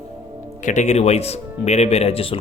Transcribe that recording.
Category wise ಬೇರೆ ಬೇರೆ ಅರ್ಜಿ ಶುಲ್ಕ.